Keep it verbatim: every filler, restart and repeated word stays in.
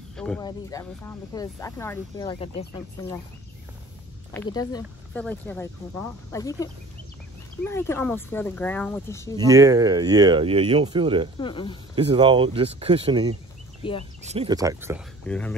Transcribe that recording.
I wear these every time because I can already feel like a difference in the, like it doesn't feel like you're like raw. Like you can, you know, you can almost feel the ground with your shoes on. Yeah, yeah, yeah. You don't feel that. Mm-mm. This is all just cushiony, Yeah. sneaker type stuff. You know what I mean?